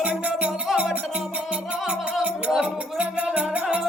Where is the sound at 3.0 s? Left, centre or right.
Right.